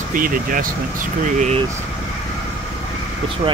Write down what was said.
Speed adjustment screw is. It's right.